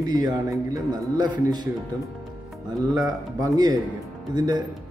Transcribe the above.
ചെയ്യുകയാണെങ്കിൽ നല്ല ഫിനിഷ് കിട്ടും, നല്ല ഭംഗിയായിരിക്കും. ഇതിന്റെ.